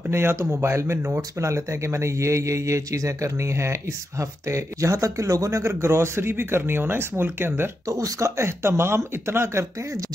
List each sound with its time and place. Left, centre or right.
0.1 s speech: right
7.9 s speech: right